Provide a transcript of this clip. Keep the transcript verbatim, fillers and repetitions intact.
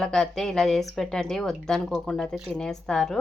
అయితే ఇలా చేసి పెట్టండి, వద్దనుకోకుండా అయితే తినేస్తారు.